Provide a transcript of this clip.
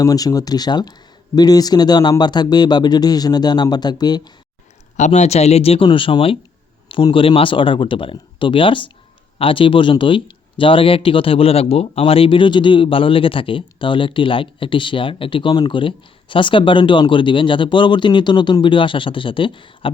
Mymensingh Trishal. Video স্ক্রিনে দেওয়া number থাকবে বা ভিডিও ডিসক্রিপশনে দেওয়া নাম্বার থাকবে, আপনারা চাইলে যে কোনো সময় ফোন করে মাছ অর্ডার করতে পারেন। তো ভিউয়ার্স, আজ এই পর্যন্তই। যাওয়ার আগে একটি কথাই বলে রাখবো, আমার এই ভিডিও যদি ভালো লেগে থাকে তাহলে একটি লাইক, একটি শেয়ার, একটি কমেন্ট করে সাবস্ক্রাইব বাটনটি অন করে দিবেন, যাতে পরবর্তী নিত্য নতুন ভিডিও আসার সাথে সাথে।